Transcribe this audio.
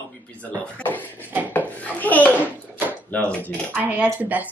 Pizza لاؤ۔ Okay. لاؤ جی۔ I think that's the best.